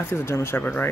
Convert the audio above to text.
Is a German Shepherd, right?